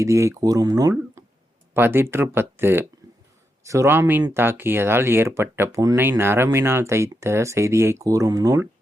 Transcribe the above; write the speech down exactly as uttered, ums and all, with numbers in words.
செய்தியை கூறும் நூல் பதிற்றுப்பத்து. சுறாமீன் தாக்கியதால் ஏற்பட்ட புண்ணை நரம்பினால் தைத்த செய்தியை கூறும் நூல்.